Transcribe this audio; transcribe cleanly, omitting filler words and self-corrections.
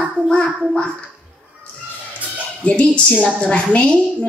Kumaha kumaha. Jadi silaturahmi.